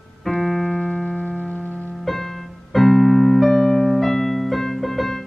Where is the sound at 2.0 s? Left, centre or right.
Centre.